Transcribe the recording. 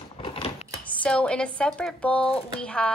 So in a separate bowl, we have